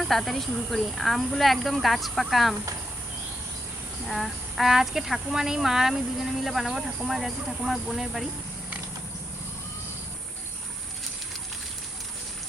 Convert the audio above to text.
তাড়াতাড়ি শুরু করি। আমগুলো একদম গাছ পাকা আম। আর আজকে ঠাকুমা নেই, মা আর আমি দুজনে মিলে বানাবো। ঠাকুমা গেছে ঠাকুমার বোনের বাড়ি।